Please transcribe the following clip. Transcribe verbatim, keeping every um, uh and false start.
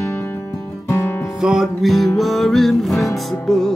I thought we were invincible.